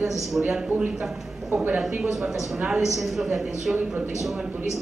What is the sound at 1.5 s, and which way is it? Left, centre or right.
Speech, right.